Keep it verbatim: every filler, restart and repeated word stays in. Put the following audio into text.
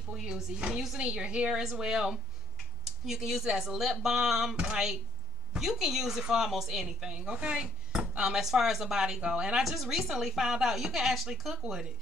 People use it. You can use it in your hair as well. You can use it as a lip balm. Like, you can use it for almost anything, okay? Um, as far as the body go. And I just recently found out you can actually cook with it.